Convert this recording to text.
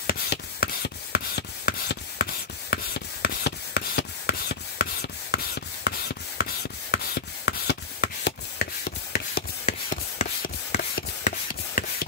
(no speech)